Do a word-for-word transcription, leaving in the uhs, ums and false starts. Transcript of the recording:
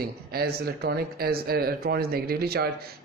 As electronic as electron is negatively charged.